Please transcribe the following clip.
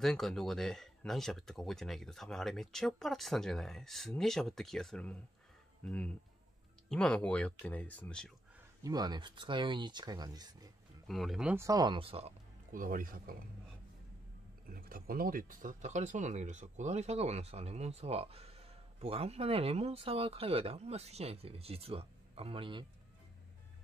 前回の動画で何喋ったか覚えてないけど、多分あれめっちゃ酔っ払ってたんじゃない？すんげえ喋った気がするもん。うん。今の方が酔ってないです、むしろ。今はね、二日酔いに近い感じですね。このレモンサワーのさ、こだわり酒場の。なんか多分こんなこと言って叩かれそうなんだけどさ、こだわり酒場のさ、レモンサワー。僕あんまね、レモンサワー界隈であんま好きじゃないんですよね、実は。あんまりね。